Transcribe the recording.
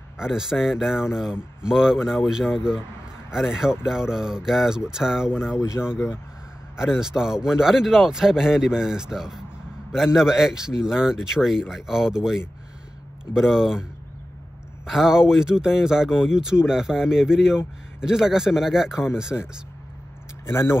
I done sand down mud when I was younger. I done helped out guys with tile when I was younger. I didn't install window. I done did all type of handyman stuff. But I never actually learned the trade like all the way. But how I always do things, I go on YouTube and I find me a video. And just like I said, man, I got common sense. And I know